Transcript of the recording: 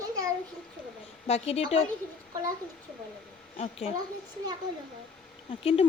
আৰু এইখিনিত চুব লাগে। বাকী দুটা? অকল এইখিনিত, ক'লাখিনিত চুব লাগে। অ'কে। ক'লাখিনিত চুলে একো নহয়। কিন্তু।